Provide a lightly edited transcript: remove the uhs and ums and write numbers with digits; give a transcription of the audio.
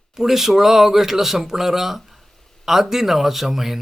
पुढे 16 ऑगस्टला संपणारा आदी नावाचा महिना.